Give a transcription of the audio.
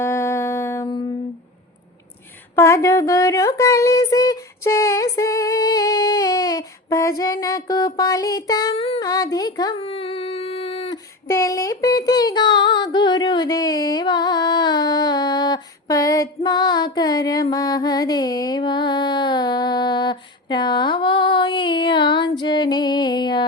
పదుగురు కలిసి చేసే భజనకు ఫలితం అధికం తెలిపితిగా గురుదేవా పద్మాకర మహదేవా రావోయి ఆంజనేయ.